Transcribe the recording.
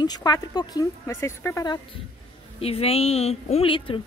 24 e pouquinho, vai ser super barato. E vem 1 litro.